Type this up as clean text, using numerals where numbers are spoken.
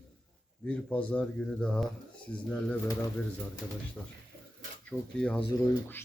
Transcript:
Bir pazar günü daha sizlerle beraberiz arkadaşlar. Çok iyi hazır oyun.